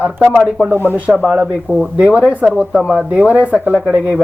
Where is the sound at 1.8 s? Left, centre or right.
Centre.